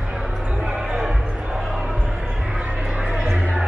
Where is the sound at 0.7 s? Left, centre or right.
Centre.